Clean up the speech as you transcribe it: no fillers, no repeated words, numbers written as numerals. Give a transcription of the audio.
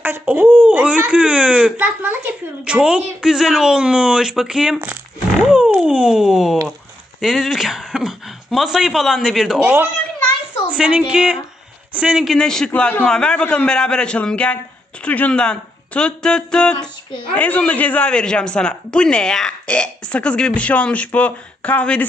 Aç. Oo Öykü. Şıklatmalık yapıyorum. Çok güzel olmuş. Bakayım. Oo. Deniz Rüzgar masayı falan devirdi. O Nice oldu seninki ne şıklatma. Ver bakalım, beraber açalım. Gel. Tut ucundan. Tut tut tut. Aşkım. En sonunda ceza vereceğim sana. Bu ne ya? Sakız gibi bir şey olmuş bu. Kahveli.